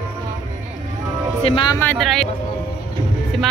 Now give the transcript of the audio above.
Si Mama drive. Si